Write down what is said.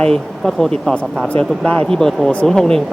ก็โทรติดต่อสอบถามเซลล์ตุ๊กได้ที่เบอร์โทร 061